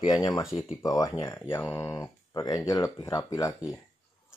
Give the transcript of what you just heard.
Masih di bawahnya, yang Black Angel lebih rapi lagi.